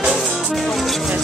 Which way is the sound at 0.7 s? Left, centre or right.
Centre.